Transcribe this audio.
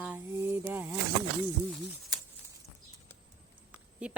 ายแดน นี่